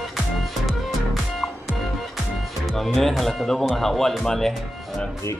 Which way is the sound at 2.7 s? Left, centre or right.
Centre.